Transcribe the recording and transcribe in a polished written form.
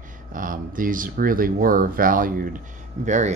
These really were valued very